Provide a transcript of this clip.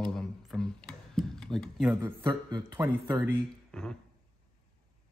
All of them from, like, you know, the 2030.